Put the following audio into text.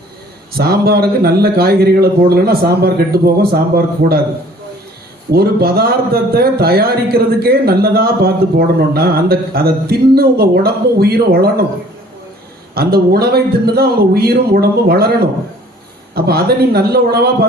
சாம்பாருக்கு நல்ல காய்கறிகளை போடலைன்னா சாம்பார் கெட்டு போகும், சாம்பார் கூடாது. ஒரு பதார்த்தத்தை தயாரிக்கிறதுக்கே நல்லதா பார்த்து போடணும்னா அதை தின்னு உங்க உடம்பும் உயிரும் வளரணும். அந்த உணவை தின்னுதான் உங்க உயிரும் உடம்பும் வளரணும். அப்ப அதை நீ நல்ல உணவா பார்த்து.